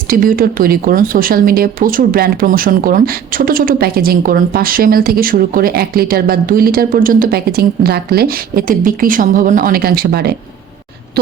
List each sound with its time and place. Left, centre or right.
0.1 s speech: right